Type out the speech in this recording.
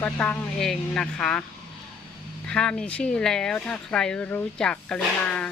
ก็ตั้งเองนะคะ ถ้ามีชื่อแล้วถ้าใครรู้จักกรุณา